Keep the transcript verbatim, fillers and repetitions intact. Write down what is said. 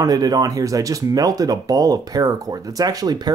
Mounted it on here is I just melted a ball of paracord. That's actually